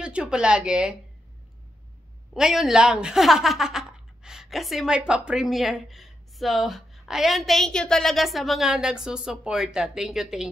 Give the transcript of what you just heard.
YouTube palagi. Ngayon lang. Kasi may pa-premiere. So, ayan, thank you talaga sa mga nagsusuporta. Thank you, thank